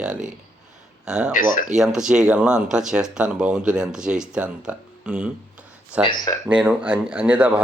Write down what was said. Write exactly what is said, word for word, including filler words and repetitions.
ఆ, ఎంత చేయగలనో అంత చేస్తాను, భగవంతుడు ఎంత చేయిస్తే అంత. ఉమ్. Sir Yes, sir. నేను అన్- అన్యథా.